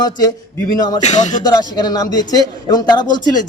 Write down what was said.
হচ্ছে বিভিন্ন আমার সহযোদ্ধারা সেখানে নাম দিয়েছে এবং তারা বলছিল।